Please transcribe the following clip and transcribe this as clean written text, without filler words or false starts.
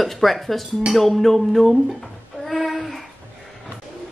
Cooked breakfast, nom nom nom.